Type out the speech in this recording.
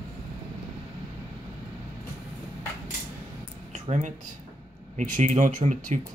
Trim it. Make sure you don't trim it too